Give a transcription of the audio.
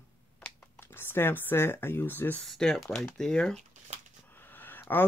Stamp set. I use this stamp right there. I